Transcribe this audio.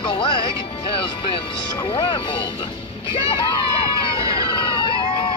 Egg has been scrambled.